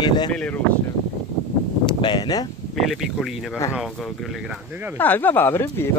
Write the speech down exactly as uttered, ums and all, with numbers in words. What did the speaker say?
Mele rosse. Bene. Mele piccoline però, eh. No quelle grandi, capito? Ah, va, va, per via.